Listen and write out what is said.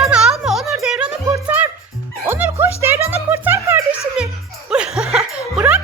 Alma Onur, Devran'ı kurtar. Onur koş, Devran'ı kurtar kardeşini. Bırak.